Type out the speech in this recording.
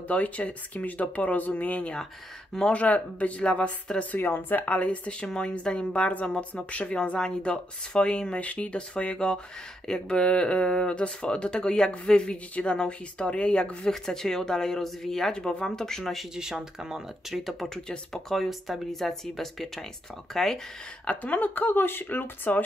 Dojście z kimś do porozumienia może być dla Was stresujące, ale jesteście moim zdaniem bardzo mocno przywiązani do swojej myśli, do swojego jakby, do tego, jak Wy widzicie daną historię, jak Wy chcecie ją dalej rozwijać, bo Wam to przynosi dziesiątkę monet, czyli to poczucie spokoju, stabilizacji i bezpieczeństwa, ok? A tu mamy kogoś lub coś,